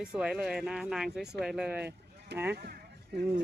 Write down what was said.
สวยๆเลยนะ นางสวยๆเลยนะ